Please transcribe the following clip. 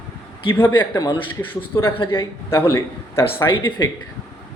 কিভাবে একটা মানুষকে সুস্থ রাখা যায়, তাহলে তার সাইড এফেক্ট।